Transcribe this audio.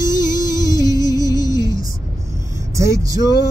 Take joy.